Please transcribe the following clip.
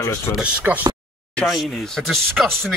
Just a disgusting chain is. A disgusting.